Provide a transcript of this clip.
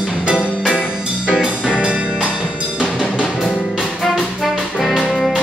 (no speech)